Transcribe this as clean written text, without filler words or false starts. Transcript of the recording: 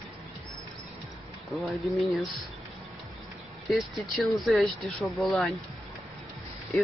Вайдеминес. Пести чинзэжди шоболань. И.